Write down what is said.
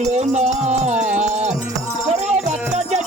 मा. सर्व भक्ताच्या.